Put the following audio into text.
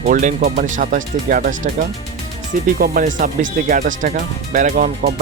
Golden company 27 থেকে 28 টাকা, CP company 26 থেকে 28 টাকা, প্যারাগন কোম্পানি।